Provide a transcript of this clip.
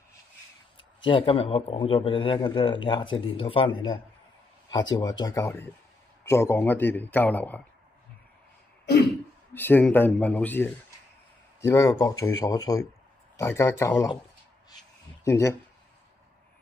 只係今日我講咗俾你聽嘅啫，你下次練到翻嚟咧，下次我再教你，再講一啲嚟交流下。上帝唔係老師嚟嘅，只不過各取所需，大家交流，知唔知？